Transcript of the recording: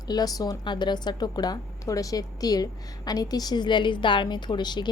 लसूण, अद्रकचा तुकडा, थोडेसे तीळ आणि ती शिजलेली डाळ मी थोडीशी.